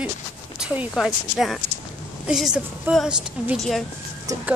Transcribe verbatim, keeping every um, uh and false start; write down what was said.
Tell you guys that this is the first video that goes.